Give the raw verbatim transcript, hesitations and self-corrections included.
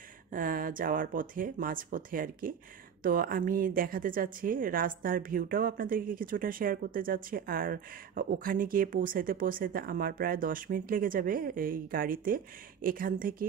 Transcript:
যাওয়ার পথে, মাঝপথে আর কি। তো আমি দেখাতে চাচ্ছি রাস্তার ভিউটাও আপনাদেরকে কিছুটা শেয়ার করতে যাচ্ছি। আর ওখানে গিয়ে পৌঁছাইতে পৌঁছাইতে আমার প্রায় দশ মিনিট লেগে যাবে এই গাড়িতে। এখান থেকে।